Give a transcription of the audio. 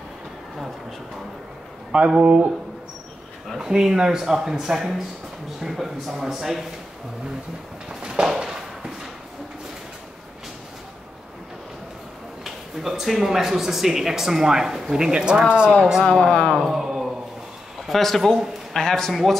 I will clean those up in a second. I'm just going to put them somewhere safe. We've got two more metals to see, X and Y. We didn't get time to see X and Y. First of all, I have some water.